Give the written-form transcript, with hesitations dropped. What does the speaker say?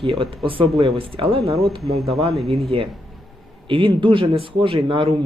От особливості, але народ молдавани він є. І він дуже не схожий на румун.